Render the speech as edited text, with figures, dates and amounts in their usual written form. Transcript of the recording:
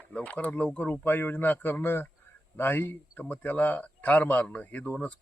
लवकरात लवकर उपाययोजना करणं, नाही तर मग त्याला ठार मारणं, हे दोनच.